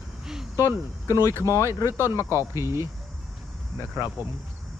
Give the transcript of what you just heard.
ต้นกระนุยขม้อยหรือต้นมะกอกผี นะครับผม